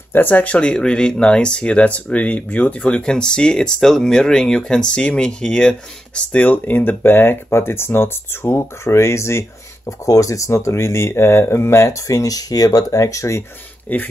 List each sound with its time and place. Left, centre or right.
0.1 s speech: left
13.9 s speech: left